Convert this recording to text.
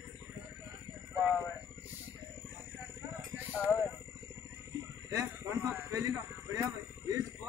बावे। आवे। ए, कौन सा पहले का बढ़िया भाई।